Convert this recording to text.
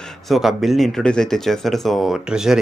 So ఒక బిల్ని introduce అయితే చేస్తారు. So treasury.